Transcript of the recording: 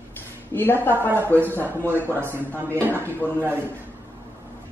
Y la tapa la puedes usar como decoración también aquí por un ladito.